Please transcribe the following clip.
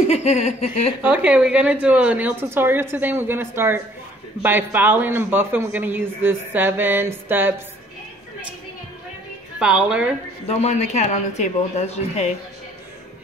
Okay, we're gonna do a nail tutorial today. We're gonna start by filing and buffing. We're gonna use this 7 steps filer. Don't mind the cat on the table. That's just hay.